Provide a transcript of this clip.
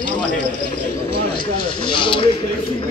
Go ahead.